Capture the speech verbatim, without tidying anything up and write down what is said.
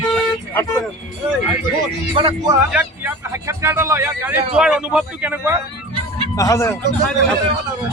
ইয়াক ইয়াক সাক্ষাৎকাৰ এটা লয়। ইয়াৰ গাড়ীত যোৱাৰ অনুভৱটো কেনেকুৱা? আহা যায়।